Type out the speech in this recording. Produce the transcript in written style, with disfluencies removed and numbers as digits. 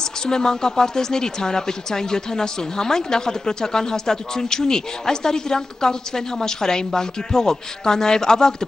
Սկսում է մանկապարտեզներից։ Հանրապետության 70 համայնք նախադպրոցական հաստատություն չունի։ Այս տարի դրանք կկառուցվեն Համաշխարհային բանկի փողով։ Կա նաև ավագ։